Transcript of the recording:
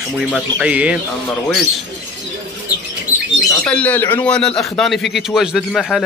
حميمات نقيين النرويج. عطي العنوان الأخ داني في كيتواجد هذا المحل.